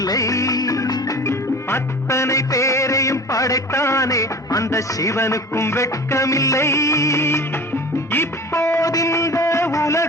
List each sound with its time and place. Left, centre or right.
0.0 s music: left
1.2 s music: left
8.9 s a sound: left